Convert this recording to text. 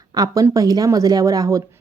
आपण पहिल्या मजल्यावर आहोत.